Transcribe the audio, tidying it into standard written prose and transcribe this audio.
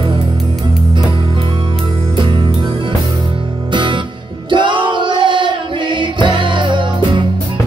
Don't let me down.